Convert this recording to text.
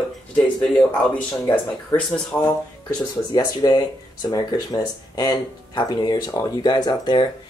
Today's video, I'll be showing you guys my Christmas haul. Christmas was yesterday, so Merry Christmas and Happy New Year to all you guys out there.